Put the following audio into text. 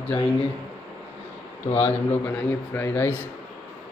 जाएंगे। तो आज हम लोग बनाएंगे फ्राई राइस।